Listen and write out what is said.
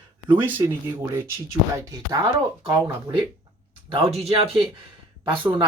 လူဝစ်အင်ရီကေကိုလည်းချီးကျူးလိုက်တယ်။ဒါကတော့ကောင်းတာပေါ့လေ။ဒါကိုကြည့်ခြင်းအဖြစ်ဘာစီလိုနာ။